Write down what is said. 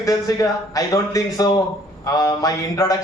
తెలుసుగా. I don't think so my introduction.